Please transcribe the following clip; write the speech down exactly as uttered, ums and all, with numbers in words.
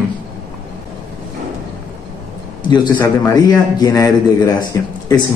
Dios te salve María, llena eres de gracia. El Señor